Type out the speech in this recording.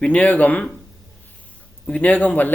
వినియోగం వల్ల.